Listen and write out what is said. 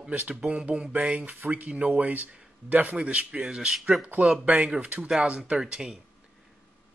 Mr. Boom Boom Bang, Freaky Noise. Definitely is a strip club banger of 2013.